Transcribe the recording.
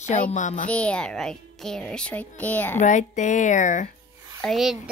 Show Mama. There, right there, it's right there. Right there.